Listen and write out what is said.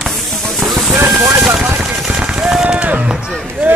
Good, boys, I like it.